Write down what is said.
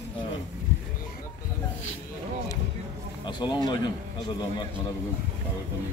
Assalomu alaykum, qadrdonlar. Mana bugun.